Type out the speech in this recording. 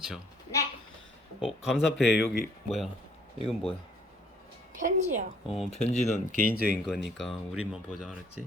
그쵸? 네. 감사패 여기 뭐야? 이건 뭐야? 편지요. 편지는 개인적인 거니까 우리만 보자, 알았지?